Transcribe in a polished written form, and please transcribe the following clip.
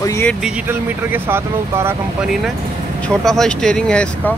और ये digital meter के साथ में उतारा कंपनी ने, छोटा सा स्टीयरिंग है इसका।